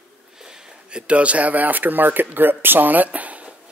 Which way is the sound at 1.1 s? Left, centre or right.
Right.